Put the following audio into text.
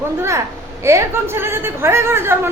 বন্ধুরা, এরকম ছেলে যদি ঘরে ঘরে জন্ম।